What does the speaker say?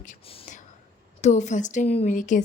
তো ফার্স্টে আমি মিরিকে।